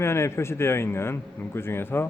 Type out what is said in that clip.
화면에 표시되어 있는 문구 중에서.